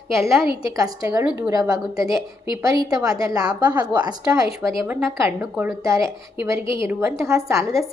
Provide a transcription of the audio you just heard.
ಎಲ್ಲ ರೀತಿಯ ಕಷ್ಟಗಳು ದೂರವಾಗುತ್ತದೆ. ವಿಪರೀತವಾದ ಲಾಭ ಹಾಗೂ ಅಷ್ಟ ಐಶ್ವರ್ಯವನ್ನು ಕಂಡುಕೊಳ್ಳುತ್ತಾರೆ. ಇವರಿಗೆ ಇರುವಂತಹ ಸಾಲದ.